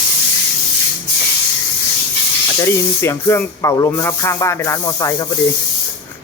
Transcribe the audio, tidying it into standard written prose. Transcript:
อาจจะได้ยินเสียงเครื่องเป่าลมนะครับ ข้างบ้านเป็นร้านมอไซค์ครับพอดี